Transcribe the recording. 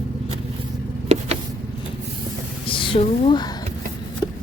So,